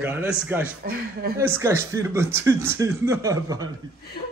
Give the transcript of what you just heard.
Esse gajo firma tudo, não é, Vani?